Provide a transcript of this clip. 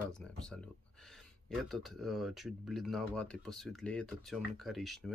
Разные абсолютно. Этот чуть бледноватый, посветлее, этот темно-коричневый.